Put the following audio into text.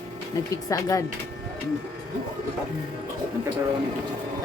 Nagpizza agad. Ang pepperoni pizza.